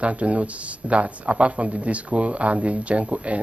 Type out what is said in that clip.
To note that apart from the disco and the Genco N,